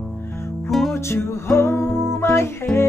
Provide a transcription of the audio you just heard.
Would you hold my hand?